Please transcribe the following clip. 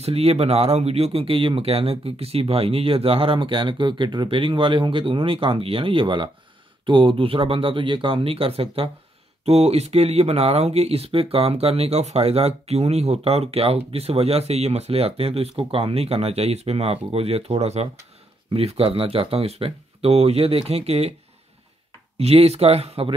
इसलिए बना रहा हूँ वीडियो क्योंकि ये मैकेनिक किसी भाई ने, ये ज़ाहिर है mechanic kit repairing वाले होंगे तो उन्होंने काम किया ना ये वाला, तो दूसरा बंदा तो ये काम नहीं कर सकता। तो इसके लिए बना रहा हूँ कि इस पे काम करने का फ़ायदा क्यों नहीं होता और क्या किस वजह से ये मसले आते हैं, तो इसको काम नहीं करना चाहिए। इस पर मैं आपको ये थोड़ा सा ब्रीफ करना चाहता हूँ इस पर। तो ये देखें कि ये इसका।